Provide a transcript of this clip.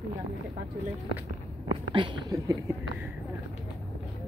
Sik pacule.